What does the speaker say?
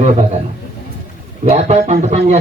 కరివేపాకు వేపాకు ఎంత పని.